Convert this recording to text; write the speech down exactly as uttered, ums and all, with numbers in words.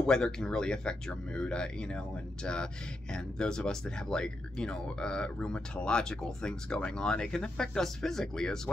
Weather can really affect your mood, uh, you know, and uh, and those of us that have like, you know, uh, rheumatological things going on, it can affect us physically as well.